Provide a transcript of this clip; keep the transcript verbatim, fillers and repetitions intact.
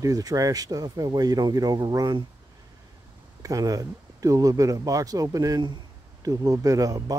Do the trash stuff. That way you don't get overrun. Kind of do a little bit of box opening, do a little bit of box.